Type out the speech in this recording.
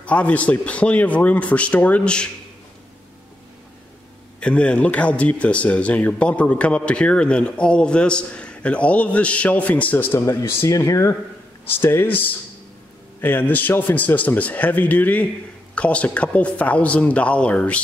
Obviously plenty of room for storage. And then look how deep this is. You know, your bumper would come up to here, and then all of this, and all of this shelving system that you see in here stays. And this shelving system is heavy duty, cost a couple thousand dollars.